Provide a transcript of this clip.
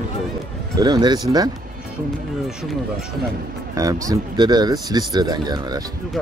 Öyle mi? Neresinden? Şundan, Şumen. Ha, bizim dedeler de Silistre'den gelmeler.